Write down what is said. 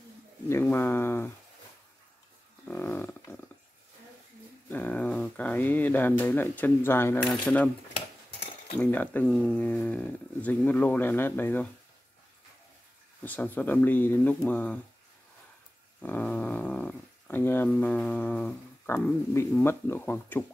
Nhưng mà cái đèn đấy lại chân dài lại là chân âm. Mình đã từng dính một lô đèn led đấy rồi, sản xuất âm ly đến lúc mà anh em cắm bị mất độ khoảng chục.